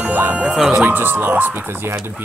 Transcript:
I thought it was like you just lost because you had to be.